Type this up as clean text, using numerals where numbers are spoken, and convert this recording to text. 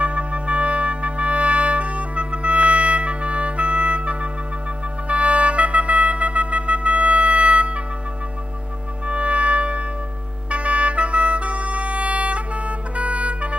(no speech)